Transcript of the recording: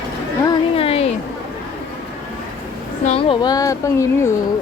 นี่ไง น้องบอกว่าป้างิ้มอยู่